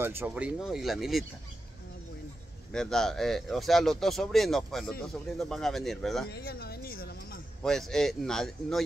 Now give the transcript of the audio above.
El sobrino y la Milita. Ah, bueno. ¿Verdad? O sea, los dos sobrinos, pues, los dos sobrinos van a venir, ¿verdad? Y ella no ha venido, la mamá. Pues no.